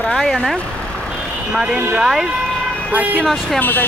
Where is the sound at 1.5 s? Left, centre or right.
Centre.